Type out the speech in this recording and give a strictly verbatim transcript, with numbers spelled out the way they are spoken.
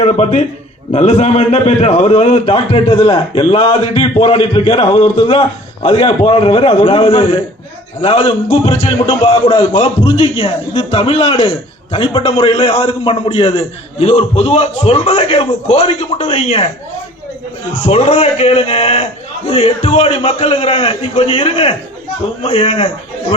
பத்தி நல்லசாமி என்ன பேசுறாரு? அவர் வந்து டாக்டரேட் இதுல எல்லாத்துக்கிட்டையும் போராடிட்டு இருக்காரு. அவர் ஒருத்தர் தான் அதுக்காக போராடுறவர். அது அதாவது அதாவது உங்க பிரச்சனை மட்டும் பார்க்க கூடாது. முதல்ல புரிஞ்சுக்கங்க, இது தமிழ்நாடு. தனிப்பட்ட முறையில் யாருக்கும் பண்ண முடியாது. இது ஒரு பொதுவா சொல்றதை கே கோரிக்கை மட்டும் வைங்க, சொல்றதை கேளுங்க. இது எட்டு கோடி மக்கள்ங்கிறாங்க. நீ கொஞ்சம் இருங்க, சும்மா ஏங்க.